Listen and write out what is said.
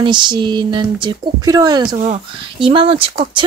바니쉬는 이제 꼭 필요해서 2만원치 꽉.